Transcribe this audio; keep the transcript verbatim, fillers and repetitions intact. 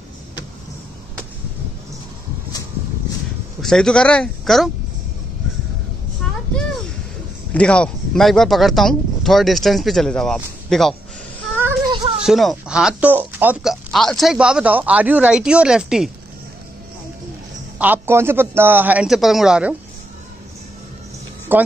सही तो कर रहा है, करो, दिखाओ। मैं एक बार पकड़ता हूँ, थोड़ा डिस्टेंस पे चले जाओ आप, दिखाओ। सुनो, हाथ तो आप, अच्छा एक बात बताओ, are you righty और लेफ्टी? आप कौन से हैंड से पतंग उड़ा रहे हो? कौन?